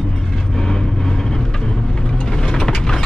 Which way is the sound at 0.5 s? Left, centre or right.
Centre.